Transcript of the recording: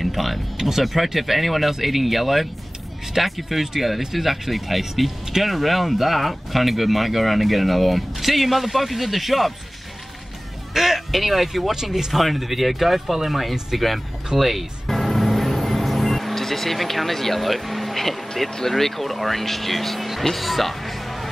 Time. Also, pro tip for anyone else eating yellow, stack your foods together. This is actually tasty. Get around that. Kind of good, might go around and get another one. See you motherfuckers at the shops. Anyway, if you're watching this part of the video, go follow my Instagram, please. Does this even count as yellow? It's literally called orange juice. This sucks.